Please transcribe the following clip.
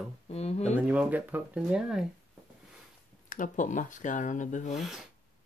And then you won't get poked in the eye. I put mascara on her before.